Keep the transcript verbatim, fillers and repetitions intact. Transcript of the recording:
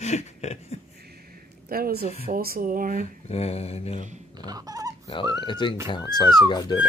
That was a false alarm. Yeah, I know. No, no, it didn't count, so I still gotta do it.